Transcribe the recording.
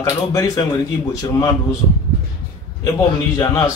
Maka na obere ife nwere ike igbochiri mmadụ ụzọ ebe ọ bụla iji a na-asụ.